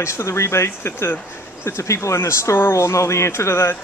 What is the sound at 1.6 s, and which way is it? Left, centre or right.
Speech, left.